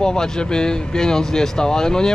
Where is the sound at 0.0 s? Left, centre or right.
Centre.